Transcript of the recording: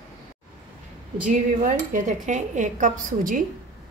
जी viewer, ये देखें 1 cup सूजी।